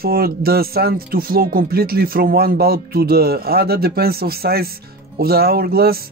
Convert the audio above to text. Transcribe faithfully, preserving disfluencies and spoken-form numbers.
For the sand to flow completely from one bulb to the other depends on size of the hourglass.